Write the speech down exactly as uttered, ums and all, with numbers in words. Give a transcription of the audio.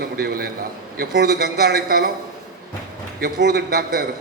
முடியவில்லை என்னால். எப்பொழுது கங்கா அழைத்தாலும், எப்பொழுது டாக்டர்.